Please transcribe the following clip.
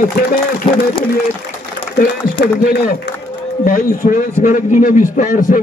सदा सदा के लिए कलेश कट देगा। भाई सुरेश गर्ग जी ने विस्तार से।